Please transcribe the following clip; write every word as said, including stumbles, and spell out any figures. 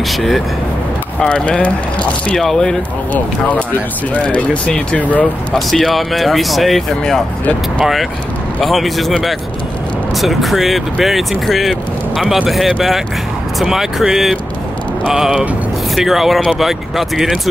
Shit. All right, man. I'll see y'all later. Hello, bro. Good to see you. Man, good seeing you too, bro. I'll see y'all, man. Be safe. Hit me up. Yeah. All right. The homies just went back to the crib, the Barrington crib. I'm about to head back to my crib, um, figure out what I'm about, about to get into.